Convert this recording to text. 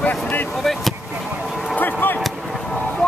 Chris, mate.